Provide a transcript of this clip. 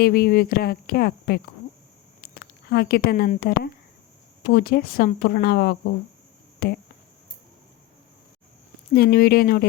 ದೇವಿ ವಿಗ್ರಹಕ್ಕೆ ಹಾಕಬೇಕು. ಹಾಕಿದ ನಂತರ ಪೂಜೆ ಸಂಪೂರ್ಣವಾಗುತ್ತೆ. ನನ್ನ ವಿಡಿಯೋ ನೋಡಿ.